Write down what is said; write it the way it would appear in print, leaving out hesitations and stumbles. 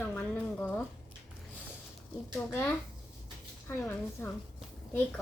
맞는 거. 이쪽에 살이 완성.